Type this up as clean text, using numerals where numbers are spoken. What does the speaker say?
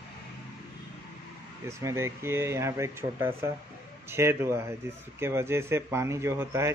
इसमें देखिए यहाँ पे एक छोटा सा छेद हुआ है, जिसके वजह से पानी जो होता है।